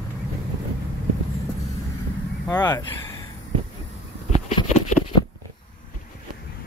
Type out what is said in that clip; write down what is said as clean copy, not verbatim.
All right.